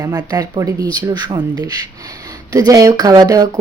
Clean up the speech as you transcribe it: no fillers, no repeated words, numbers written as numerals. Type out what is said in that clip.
আর তারপরে দিয়েছিল সন্দেশ। তো যাই হোক, খাওয়া দাওয়া।